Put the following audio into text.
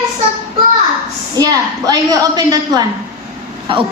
There's a box. Yeah, I will open that one.